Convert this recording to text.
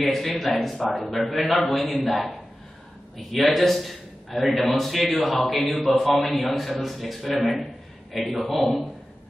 Explained lattice particles, but we are not going in that. Here just I will demonstrate you how can you perform a Young's double slit experiment at your home.